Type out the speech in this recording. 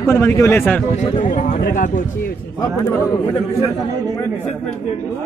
కొంతమందికి ఇవ్వలేదు sir. Order copy వచ్చి.